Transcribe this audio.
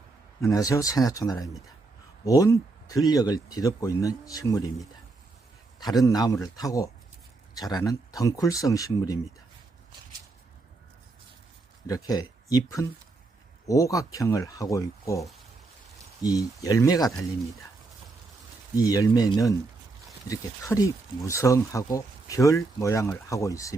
안녕하세요. 산야초나라입니다. 온 들녘을 뒤덮고 있는 식물입니다. 다른 나무를 타고 자라는 덩쿨성 식물입니다. 이렇게 잎은 오각형을 하고 있고 이 열매가 달립니다. 이 열매는 이렇게 털이 무성하고 별 모양을 하고 있습니다.